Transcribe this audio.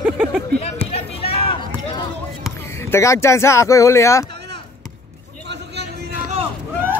Tagag chance ha, ako'y huli ha. Pasok yan, uwi na ako.